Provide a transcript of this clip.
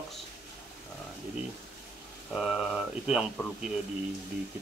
Jadi itu yang perlu.